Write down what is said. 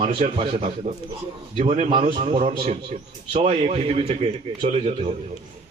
মানুষের পাশে থাকবো। জীবনে মানুষ মরণশীল, সবাই এই পৃথিবী থেকে চলে যেতে হবে।